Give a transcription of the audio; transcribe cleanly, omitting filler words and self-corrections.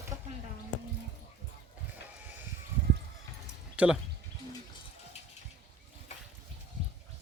তখন দাও, আমি নিয়ে। চলো।